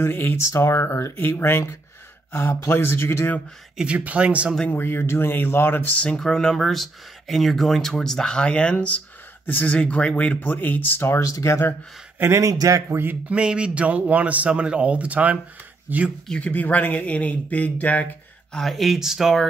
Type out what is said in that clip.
8-star or 8 rank plays that you could do. If you're playing something where you're doing a lot of synchro numbers and you're going towards the high ends, this is a great way to put 8 stars together. And any deck where you maybe don't want to summon it all the time, you could be running it in a big deck, 8 stars.